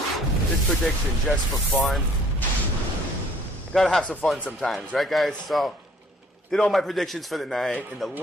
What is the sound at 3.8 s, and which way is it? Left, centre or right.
A man's voice, centre.